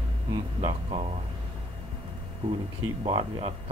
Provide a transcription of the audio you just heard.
ដល់កគូនឹង keyboard វាអត់។